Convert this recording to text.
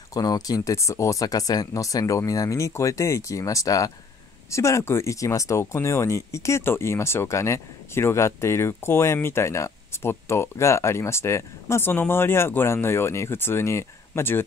この近鉄大阪線の線路を南に越えていきました。しばらく行きますと、このように池と言いましょうかね、広がっている公園みたいなスポットがありまして、その周りはご覧のように普通に、住